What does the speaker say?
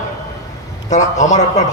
তারা আমার আপনার।